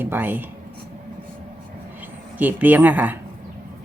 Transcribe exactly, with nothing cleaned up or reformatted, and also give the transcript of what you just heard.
ใบ กลีบเลี้ยงอะค่ะ